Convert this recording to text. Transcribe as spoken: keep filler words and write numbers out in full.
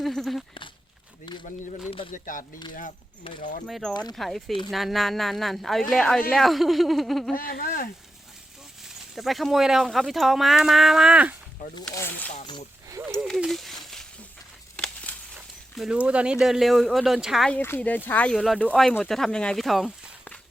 ดีวันนี้วันนี้บรรยากาศดีนะครับ ไม่ร้อน ไม่ร้อนค่ะ FC นานนานนานนานเอาอีกแล้วเอาอีกแล้ว แม่มา จะไปขโมยอะไรของเขาพี่ทองมามามา คอยดูอ้อยในปากหมด ไม่รู้ตอนนี้เดินเร็วโอ้เดินช้าอยู่ FC เดินช้าอยู่เราดูอ้อยหมดจะทำยังไงพี่ทอง